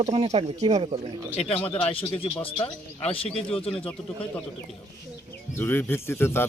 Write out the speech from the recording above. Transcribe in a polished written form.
কতখানি থাকবে, কিভাবে করবেন এটা? এটা আমাদের 250 কেজি বস্তা, 250 কেজি ওজনে যতটুকু হয় ততটুকুই হবে। জরুরি ভিত্তিতে তার।